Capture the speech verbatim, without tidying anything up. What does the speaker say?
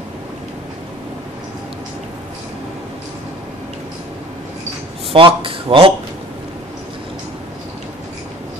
Fuck. Well.